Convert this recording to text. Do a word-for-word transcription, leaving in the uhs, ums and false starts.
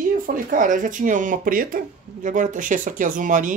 E eu falei, cara, eu já tinha uma preta, e agora achei essa aqui azul marinho.